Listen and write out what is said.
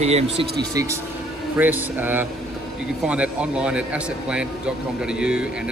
TM66 press. You can find that online at assetplant.com.au, and